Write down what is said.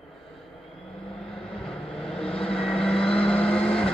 (no speech)